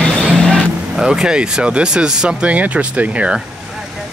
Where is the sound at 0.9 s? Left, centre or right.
Centre.